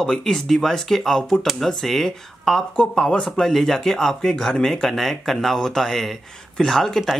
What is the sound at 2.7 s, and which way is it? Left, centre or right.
Speech, left.